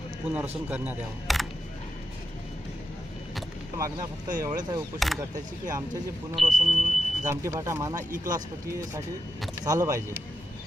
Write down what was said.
पुनर्वसन करण्यात यावं. मागण्या फक्त एवढ्याच आहे उपोषणकर्त्याची की आमचे जे पुनर्वसन जामठी फाटा माना ई क्लासपट्टीसाठी झालं पाहिजे.